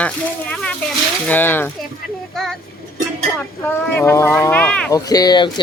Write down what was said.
นี่เนี่ยมาแบบนี้ เก็บอันนี้ก็มันหมดเลย มันร้อนมาก โอเค โอเค